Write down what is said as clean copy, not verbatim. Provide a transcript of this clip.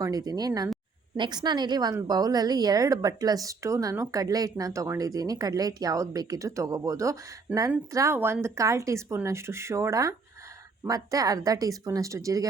ಕೊಂಡಿದ್ದೀನಿ ನಾನು. ನೆಕ್ಸ್ಟ್ ನಾನಿಲ್ಲಿ ಒಂದು ಬೌಲಲ್ಲಿ 2 ಬಟ್ಲಷ್ಟು ನಾನು ಕಡಲೆ ಹಿಟ್ಟನ್ನ ತೊಗೊಂಡಿದ್ದೀನಿ. ಕಡಲೆ ಹಿಟ್ಟು ಯಾವ್ದು ಬೇಕಿದ್ರೂ ತೊಗೋಬೋದು. ನಂತರ ಒಂದು 1/4 ಟೀ ಸ್ಪೂನಷ್ಟು ಸೋಡಾ ಮತ್ತು ಅರ್ಧ ಟೀ ಸ್ಪೂನಷ್ಟು ಜೀರಿಗೆ.